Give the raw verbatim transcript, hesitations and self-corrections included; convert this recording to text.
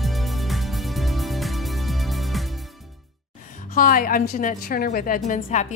Hi, I'm Jeanette Turner with Edmonds Happy.